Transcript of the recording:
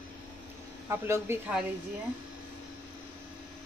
आप लोग भी खा लीजिए।